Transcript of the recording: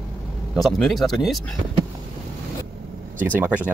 Now something's moving, so that's good news. So you can see my pressure's now.